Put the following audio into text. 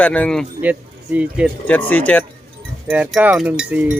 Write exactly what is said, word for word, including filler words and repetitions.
แปดหนึ่ง เจ็ดสี่เจ็ด เจ็ดสี่เจ็ด แปดเก้าหนึ่งสี่